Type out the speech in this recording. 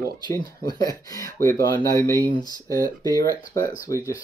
Watching, we're by no means beer experts. We just